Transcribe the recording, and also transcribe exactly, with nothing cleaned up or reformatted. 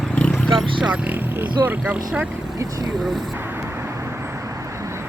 Kavşak. Zor kavşak, geçiyorum.